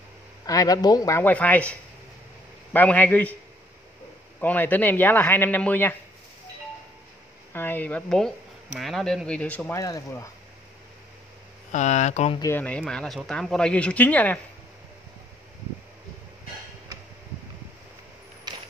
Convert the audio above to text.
iPad 4 bản wifi 32 GB. Con này tính em giá là 250 nha. iPad 4 mã nó đến ghi thử số máy đó là vừa. Con kia nãy mã là số 8, con này ghi số 9 nha anh em.